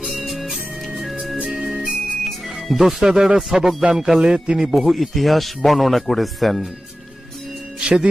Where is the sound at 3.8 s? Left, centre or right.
Centre.